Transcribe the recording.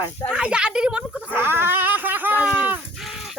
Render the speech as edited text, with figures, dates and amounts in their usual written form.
I আড্ডি মন কথা।